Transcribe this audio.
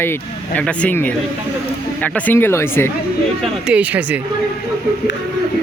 একটা সিঙ্গেল হয়েছে, 23 খাইছে।